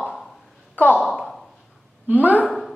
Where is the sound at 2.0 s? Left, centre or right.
Right.